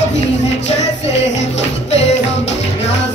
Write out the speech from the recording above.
भी हैं जैसे हैं खुद पे हम।